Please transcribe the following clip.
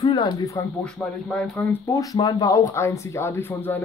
Gefühl an wie Frank Buschmann. Ich meine, Frank Buschmann war auch einzigartig von seiner